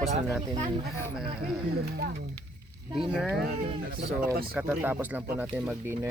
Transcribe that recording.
Tapos na natin dinner. So, katatapos lang po natin mag-dinner.